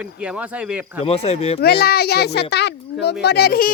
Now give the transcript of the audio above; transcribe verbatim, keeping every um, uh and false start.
เป็นเกียร์มอไซค์เวฟครับ เดี๋ยวมอไซค์เวฟ เวลายายสตาร์ทบ่บ่ได้ที่